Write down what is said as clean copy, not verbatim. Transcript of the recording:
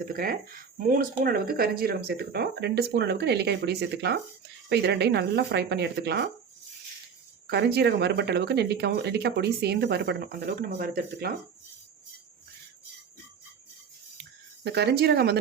சேர்த்துக்கிறேன். 3 ஸ்பூன் அளவுக்கு கருஞ்சீரகம் சேர்த்துக்கிட்டோம். 2 ஸ்பூன் அளவுக்கு நெல்லிக்காய் பொடி சேர்த்துக்கலாம். இப்போ இது ரெண்டையும் நல்லா ஃப்ரை பண்ணி எடுத்துக்கலாம். கருஞ்சீரகம் வறுபட்ட அளவுக்கு நெல்லிக்காய் பொடியும் சேர்ந்து வறுபடணும். அந்த அளவுக்கு நம்ம வறுத்து எடுத்துக்கலாம். இந்த கருஞ்சீரகம் வந்து